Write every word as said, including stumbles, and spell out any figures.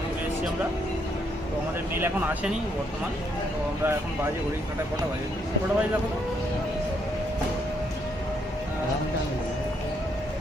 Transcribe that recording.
এসেছি আমরা। তো আমাদের মেল এখন আসেনি বর্তমান। তো আমরা এখন বাজে ঘড়ির কাঁটা কটা বাজে, কটা বাজে দেখো তো?